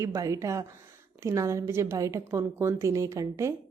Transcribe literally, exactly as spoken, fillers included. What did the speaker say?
బయట తినాలనిపించి బయట కొనుక్కొని తినే కంటే.